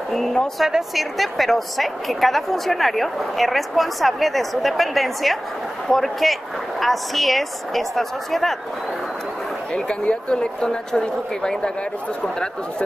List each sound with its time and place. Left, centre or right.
0.1 s a sound: centre
0.6 s a woman's voice: centre
9.8 s speech: centre